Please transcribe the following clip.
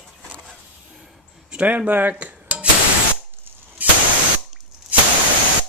Stand back.